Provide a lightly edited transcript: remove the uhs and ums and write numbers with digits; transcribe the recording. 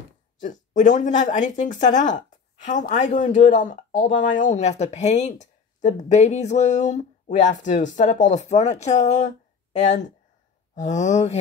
Just, we don't even have anything set up. How am I going to do it all by my own? We have to paint the baby's room. We have to set up all the furniture. And, okay.